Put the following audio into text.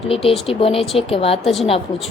એટલી ટેસ્ટી બને છે કે વાત જ ના પૂછો.